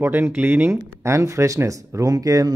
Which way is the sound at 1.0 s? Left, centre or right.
Right.